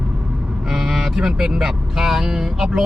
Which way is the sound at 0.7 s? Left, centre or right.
Centre.